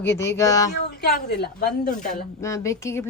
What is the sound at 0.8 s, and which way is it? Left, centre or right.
A woman's voice, left.